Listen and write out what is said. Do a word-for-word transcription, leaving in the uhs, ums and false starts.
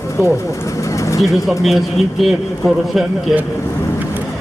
Хто? Ті ж самі Яценюки, Порошенки.